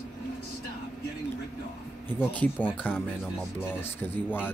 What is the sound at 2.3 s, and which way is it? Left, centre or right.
Speech, centre.